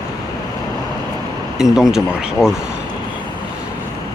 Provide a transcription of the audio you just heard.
인동저 마을. 어휴.